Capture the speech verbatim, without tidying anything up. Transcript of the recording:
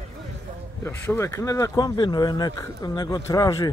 Još uvek ne da kombinuje, nek, nego traži.